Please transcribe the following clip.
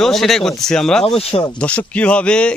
সেটাই করতেছি আমরা। অবশ্যই। দর্শক কিভাবে